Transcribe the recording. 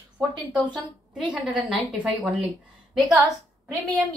14,395 only, because premium.